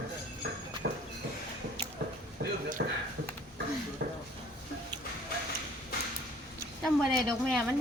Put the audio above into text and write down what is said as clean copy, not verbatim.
จำบ่ได้ดอกแม่มัน